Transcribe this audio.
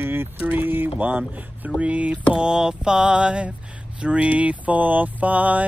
2, 3, 1, 3, 4, 5, 3, 4, 5.